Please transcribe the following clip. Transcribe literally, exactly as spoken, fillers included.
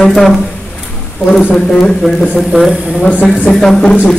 ஒரு செட்டு, ரெண்டு செட்டு, அந்த மாதிரி செட் செட்டாக பிரித்து.